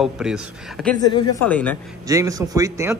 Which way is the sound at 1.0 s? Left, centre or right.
Centre.